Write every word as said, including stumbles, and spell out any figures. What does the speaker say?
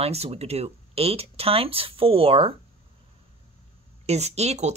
So we could do eight times four is equal